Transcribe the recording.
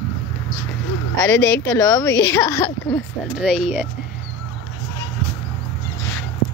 अरे देख तो लो, अब ये आँख मसल रही है।